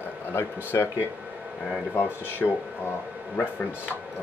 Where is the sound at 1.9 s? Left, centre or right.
Left.